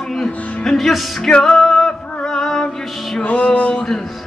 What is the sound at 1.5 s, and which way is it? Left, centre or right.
Music, centre.